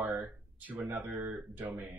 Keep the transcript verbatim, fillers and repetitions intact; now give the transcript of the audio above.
To another domain.